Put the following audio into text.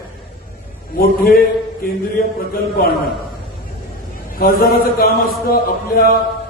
मोठे केंद्रीय प्रकल्प आणणं. खासदाराचं काम असतं आपल्या.